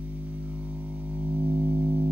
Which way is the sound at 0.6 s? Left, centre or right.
Right.